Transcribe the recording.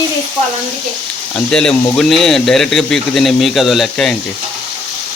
తీసుకోవాలి అందుకే. అంతేలే, మొగుడిని డైరెక్ట్గా పీక్కు తినే మీకు అదో లెక్క ఏంటి?